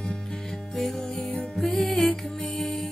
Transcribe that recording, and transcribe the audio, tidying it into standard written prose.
Will you pick me?